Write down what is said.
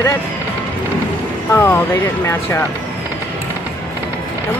It? Oh, they didn't match up.